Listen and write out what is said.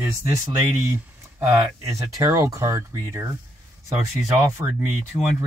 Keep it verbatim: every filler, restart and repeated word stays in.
Is this lady uh, is a tarot card reader. So she's offered me two hundred.